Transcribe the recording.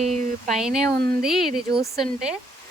పైనే ఉంది ఇది చూస్తుంటే.